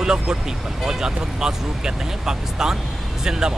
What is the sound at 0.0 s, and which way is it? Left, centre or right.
Speech, centre.